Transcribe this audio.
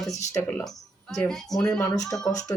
চেষ্টা করলাম যে মনের মানুষটা কষ্ট।